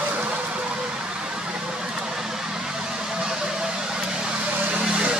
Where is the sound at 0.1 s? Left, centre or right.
Right.